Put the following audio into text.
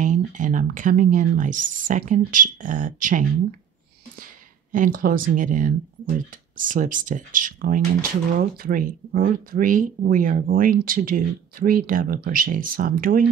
And I'm coming in my second chain and closing it in with slip stitch. Going into row 3. Row 3, we are going to do 3 double crochets. So I'm doing